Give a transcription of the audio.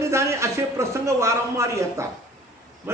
आणि असे प्रसंग वारंवार येतात.